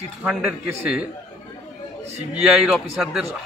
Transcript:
চিটফান্ডের কেসে সিবিআইয়ের অফিসারদের।